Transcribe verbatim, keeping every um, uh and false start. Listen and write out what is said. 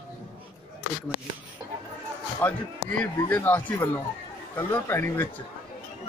اک منٹ۔ اج پیر وجے ناتھ جی ولوں کلر بھینی وچ۔